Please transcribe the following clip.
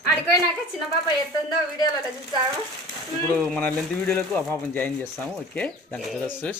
అడిగిపోయినాక చిన్న పాప ఎత్తుందో వీడియోలో చూస్తాము. ఇప్పుడు మన లెంత్ వీడియోలకు ఆ పాపను జాయిన్ చేస్తాము. ఓకే, దాంట్లో చూడొచ్చు.